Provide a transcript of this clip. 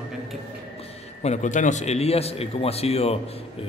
Bueno, contanos, Elías, cómo ha sido